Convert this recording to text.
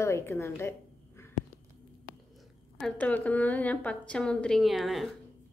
വയ്ക്കുന്നുണ്ട്. അടുത്ത് വെക്കുന്നത് ഞാൻ പച്ചമുന്തിരിങ്ങയാണ്.